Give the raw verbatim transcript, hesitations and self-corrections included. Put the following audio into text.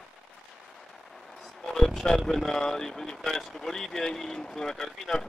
Spore przerwy na, i w Gdańsku w Oliwie i tu na Karpinach.